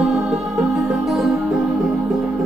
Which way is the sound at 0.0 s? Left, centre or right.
Centre.